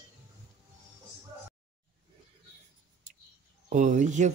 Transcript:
Hoje eu